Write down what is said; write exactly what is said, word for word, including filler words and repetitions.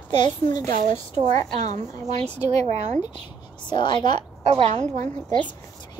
This from the dollar store. Um, I wanted to do it round, so I got a round one like this.